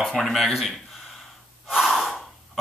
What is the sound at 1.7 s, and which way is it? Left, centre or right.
Gasp, centre.